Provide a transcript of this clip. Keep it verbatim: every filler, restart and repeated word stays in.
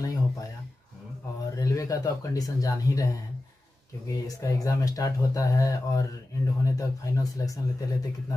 नहीं हो पाया। और रेलवे का तो आप कंडीशन जान ही रहे हैं, क्योंकि इसका एग्ज़ाम स्टार्ट होता है और एंड होने तक फाइनल सिलेक्शन लेते लेते कितना।